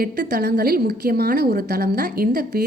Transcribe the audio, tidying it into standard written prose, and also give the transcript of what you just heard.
8 தலங்களில் முக்கியமான ஒரு தலம் தான் இந்த.